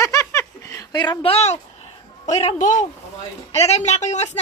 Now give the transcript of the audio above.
Hoy, Rambo! Hoy, Rambo! Alagay mo lako yung asna.